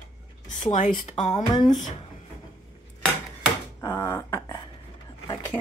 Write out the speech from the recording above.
Sliced almonds. I can't.